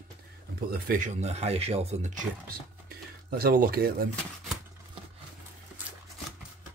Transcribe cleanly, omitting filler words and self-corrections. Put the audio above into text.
And put the fish on the higher shelf than the chips. Let's have a look at it then.